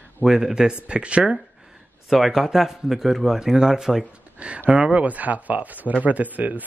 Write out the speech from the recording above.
with this picture. So I got that from the Goodwill. I think I got it for like, I remember it was half off, so whatever this is.